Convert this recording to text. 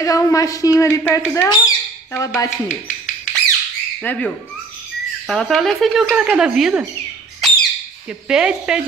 Um machinho ali perto dela, ela bate nele. Né, Bill? Fala pra ela decidir o que ela quer da vida. Porque pede, pede.